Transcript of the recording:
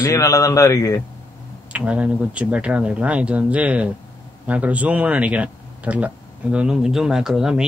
நல்லா தான்டா இருக்கு. வேறு எனக்கு கொஞ்சம் பெட்டராக இருந்திருக்கலாம். இது வந்து மேக்ரோ ஜூம்னு நினைக்கிறேன், தெரில. இது வந்து இதுவும் மேக்ரோ தான். மெயின்.